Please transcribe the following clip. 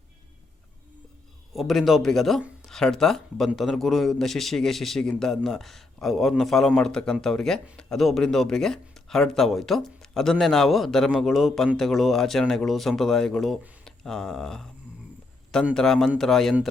ಒಬ್ಬರಿಂದ ಒಬ್ರಿಗೆ ಅದು ಹರಡ್ತಾ ಬಂತು. ಅಂದರೆ ಗುರುವಿಂದ ಶಿಷ್ಯಗೆ, ಶಿಷ್ಯಗಿಂತ ಅದನ್ನ ಅವ್ರನ್ನ ಫಾಲೋ ಮಾಡ್ತಕ್ಕಂಥವ್ರಿಗೆ ಅದು ಒಬ್ಬರಿಂದ ಒಬ್ಬರಿಗೆ ಹರಡ್ತಾ ಹೋಯಿತು. ಅದನ್ನೇ ನಾವು ಧರ್ಮಗಳು, ಪಂಥಗಳು, ಆಚರಣೆಗಳು, ಸಂಪ್ರದಾಯಗಳು, ತಂತ್ರ, ಮಂತ್ರ, ಯಂತ್ರ.